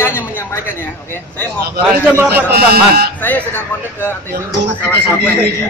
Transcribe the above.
Hanya menyampaikan ya, oke. Saya mau Tadi jam berapa terbang, Mas? Saya sedang kontak ke ATC untuk masalah sendiri.